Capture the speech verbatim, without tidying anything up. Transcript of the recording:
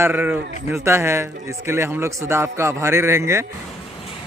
मिलता है, इसके लिए हम लोग सदा आपका आभारी रहेंगे।